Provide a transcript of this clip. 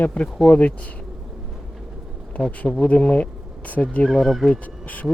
Приходить. Так що будемо це діло робити швидко.